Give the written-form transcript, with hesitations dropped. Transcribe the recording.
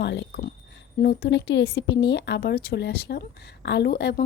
আলাইকুম। নতুন একটি রেসিপি নিয়ে আবারও চলে আসলাম। আলু এবং